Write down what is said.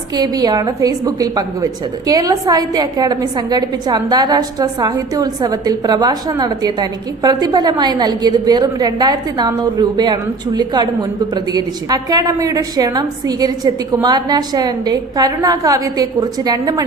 KB ആണ് ഫേസ്ബുക്കിൽ പങ്കുവച്ചത്. കേരള സാഹിത്യ അക്കാദമി സംഘടിപ്പിച്ച അന്താരാഷ്ട്ര സാഹിത്യോത്സവത്തിൽ പ്രഭാഷണം നടത്തിയ തനിക്ക് പ്രതിഫലമായി നൽകിയത് വെറും 2400 രൂപയാണെന്ന് ചുള്ളിക്കാട് മുൻപ് പ്രതികരിച്ചു. അക്കാദമിയുടെ ക്ഷണം സ്വീകരിച്ചെത്തി കുമാരനാശാന്റെ കരുണാകാവ്യത്തെക്കുറിച്ച് 2